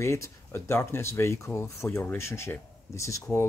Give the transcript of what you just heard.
Create a darkness vehicle for your relationship. This is called